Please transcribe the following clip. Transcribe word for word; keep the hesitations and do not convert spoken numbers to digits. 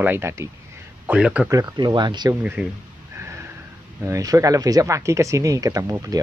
Mulai tadi. Glegek-glegek langsung gitu. Nah, Ibu kalau besok pagi ke sini ketemu beliau.